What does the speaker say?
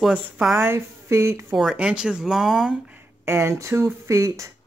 Was 5 feet 4 inches long and 2 feet